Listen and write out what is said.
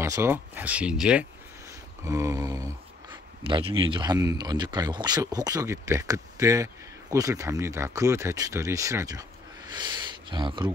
와서 다시 이제 나중에 이제 한 언제까요? 혹서기 때 그때 꽃을 답니다. 그 대추들이 실하죠. 자, 그리고.